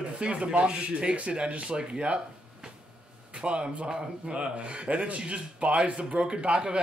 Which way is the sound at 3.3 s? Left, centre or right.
Right.